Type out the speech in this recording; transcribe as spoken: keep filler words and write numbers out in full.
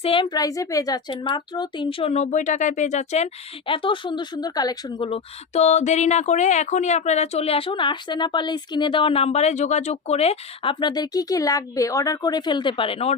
Same প্রাইসে পেয়ে যাচ্ছেন, মাত্র তিনশো নব্বই টাকায় পেয়ে যাচ্ছেন এত সুন্দর সুন্দর কালেকশনগুলো। তো দেরি না করে এখনই আপনারা চলে আসুন। আসতে না পারলে স্ক্রিনে দেওয়া নাম্বারে যোগাযোগ করে আপনাদের কি কি লাগবে অর্ডার করে ফেলতে পারেন।